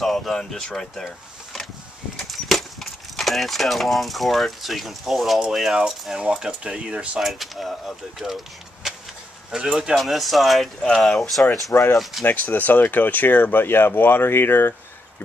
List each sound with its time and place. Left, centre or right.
0.0 s a sound: centre
0.4 s speech: centre
1.0 s vehicle: centre
2.2 s speech: centre
6.1 s speech: centre
7.2 s speech: centre
8.8 s a sound: centre
9.5 s speech: centre
9.9 s speech: centre
11.7 s speech: left
12.0 s speech: centre
12.3 s speech: left